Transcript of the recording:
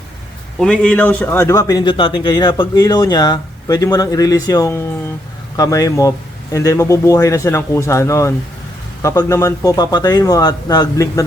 Umiilaw siya, di ba pinindot natin kanina, pag ilaw niya, pwede mo nang i-release yung kamay mo and then mabubuhay na siya ng kusa nun. Kapag naman po papatayin mo at nag-blink na.